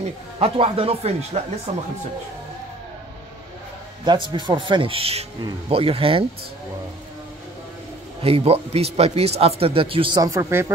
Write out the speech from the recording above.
هات واحدة no finish. لا، لسه ما خلصتش. That's before finish. Put your hand. He put piece by piece. After that, use sulfur paper.